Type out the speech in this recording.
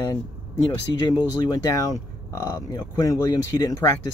And, you know, CJ Mosley went down. You know, Quinnen Williams, he didn't practice.